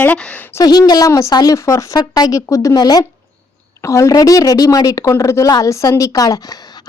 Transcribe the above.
So ಹೀಗೆಲ್ಲ ಮಸಾಲೆ ಪರ್ಫೆಕ್ಟಾಗಿ ಕುದ್ದ ಮೇಲೆ ಆಲ್ರೆಡಿ ರೆಡಿ ಮಾಡಿ ಇಟ್ಕೊಂಡಿರ್ತೀವಲ್ಲ ಅಲಸಂದಿ ಕಾಳು.